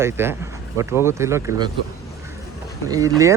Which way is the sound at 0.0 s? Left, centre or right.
Centre.